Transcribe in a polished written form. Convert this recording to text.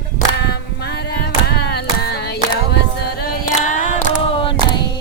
રામ મારા વાલા, અવસર આવો નહીં.